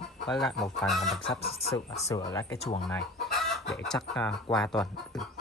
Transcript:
Với lại một phần là mình sắp sửa lại cái chuồng này để chắc qua tuần.